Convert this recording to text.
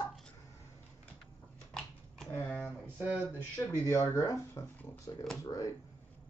And like I said, this should be the autograph. That looks like I was right.